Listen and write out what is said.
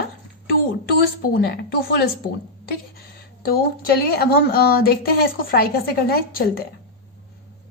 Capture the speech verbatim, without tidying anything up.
To to spoon है, to full spoon, ठीक है। तो चलिए अब हम देखते हैं इसको फ्राई कैसे करना है, चलते हैं।